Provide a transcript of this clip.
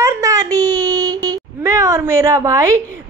नानी। मैं और मेरा भाई।